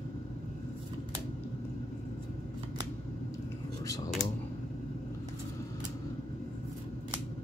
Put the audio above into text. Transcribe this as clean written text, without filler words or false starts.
Reverse holo.